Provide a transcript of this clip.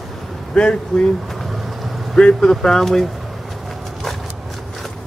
Very clean, great for the family.